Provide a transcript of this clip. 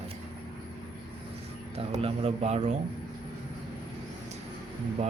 তাহলে আমরা 12।